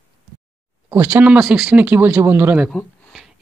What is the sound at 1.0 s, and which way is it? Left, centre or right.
Speech, right.